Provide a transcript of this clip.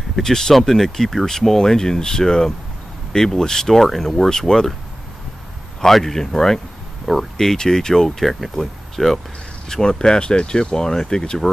It's just something to keep your small engines able to start in the worst weather. Hydrogen, right? Or HHO technically. So just want to pass that tip on. I think it's a very